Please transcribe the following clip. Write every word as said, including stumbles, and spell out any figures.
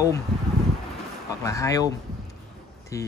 Ohm hoặc là hai ohm. Thì.